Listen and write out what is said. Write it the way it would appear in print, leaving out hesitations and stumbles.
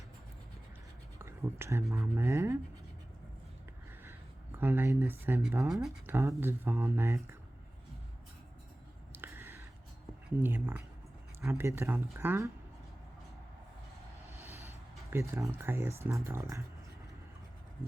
Klucze mamy. Kolejny symbol to dzwonek. Nie ma. A biedronka? Biedronka jest na dole.